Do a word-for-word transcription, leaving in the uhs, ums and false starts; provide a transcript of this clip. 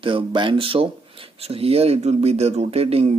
the bandsaw. So here it will be the rotating.